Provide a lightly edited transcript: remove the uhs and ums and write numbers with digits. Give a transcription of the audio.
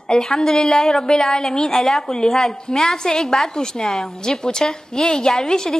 अल्हम्दुलिल्लाहि रब्बिल आलमीन अला कुल्ली हाल। मैं आपसे एक बात पूछने आया हूँ। जी पूछे। ये 11वीं शरीफ।